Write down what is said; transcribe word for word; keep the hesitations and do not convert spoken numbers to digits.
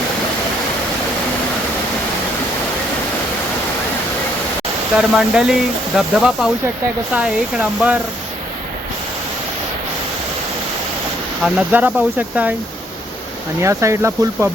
तर मंडळी, धबधबा पाहू शकताय कसा आहे, एक नंबर. हा नजारा पाहू शकताय आणि या साईडला फुल पब्लिक.